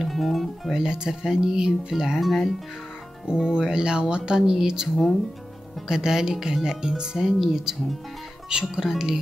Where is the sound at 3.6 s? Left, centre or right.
Right.